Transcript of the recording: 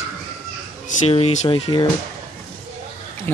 series right here.